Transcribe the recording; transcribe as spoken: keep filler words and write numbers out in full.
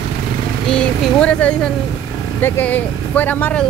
Y figúrese, dicen, de que fuera más reducido.